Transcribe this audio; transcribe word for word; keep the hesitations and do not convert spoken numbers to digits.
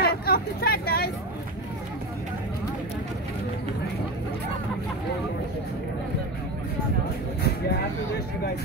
Off the track, guys. Yeah, after this, you guys.